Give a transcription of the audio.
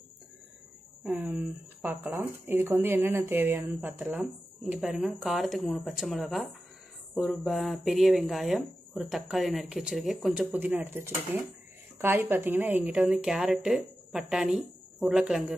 பார்க்கலாம். இதுக்கு வந்து என்னென்ன தேவையானு பார்த்துடலாம். இங்கே பாருங்கள், காரத்துக்கு 3 பச்சை மிளகா, ஒரு பெரிய வெங்காயம், ஒரு தக்காளி நறுக்கி வச்சுருக்கேன், கொஞ்சம் புதினா எடுத்து வச்சுருக்கேன். காய் பார்த்தீங்கன்னா என்கிட்ட வந்து கேரட்டு, பட்டாணி, உருளைக்கிழங்கு.